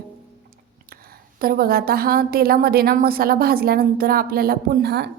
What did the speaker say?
तर बघा, आता हा तेलामध्ये ना मसाला भाजल्यानंतर आपल्याला पुन्हा